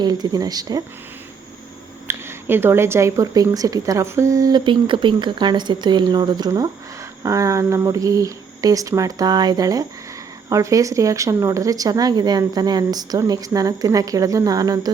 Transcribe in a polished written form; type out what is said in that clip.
ಹೇಳ್ತಿದ್ದೀನಿ ಅಷ್ಟೇ. ಇದು ಒಳ್ಳೆ ಜೈಪುರ್ ಪಿಂಕ್ ಸಿಟಿ ಥರ full pink pink ಕಾಣಿಸ್ತಿತ್ತು ಎಲ್ಲಿ ನೋಡಿದ್ರು. ನಮ್ಮ ಹುಡುಗಿ ಟೇಸ್ಟ್ ಮಾಡ್ತಾ ಇದ್ದಾಳೆ. ಅವಳ ಫೇಸ್ ರಿಯಾಕ್ಷನ್ ನೋಡಿದ್ರೆ ಚೆನ್ನಾಗಿದೆ ಅಂತಲೇ ಅನ್ನಿಸ್ತು. ನೆಕ್ಸ್ಟ್ ನನಗೆ ತಿನ್ನೋಕೆ ಕೇಳಿದ್ಲು, ನಾನಂತೂ.